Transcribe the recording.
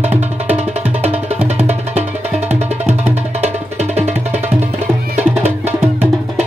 (no speech)